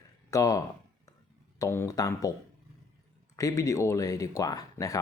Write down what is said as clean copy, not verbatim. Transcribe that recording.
ก็ ตรงตามปก คลิปวิดีโอเลยดีกว่านะครับ